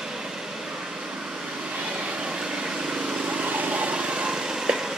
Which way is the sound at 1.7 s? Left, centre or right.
Right.